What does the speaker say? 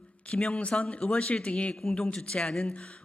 김영선 의원실 등이 공동 주최하는